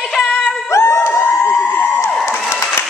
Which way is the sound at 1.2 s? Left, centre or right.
Left.